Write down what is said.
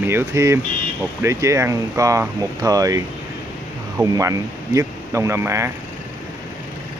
Hiểu thêm một đế chế Angkor một thời hùng mạnh nhất Đông Nam Á.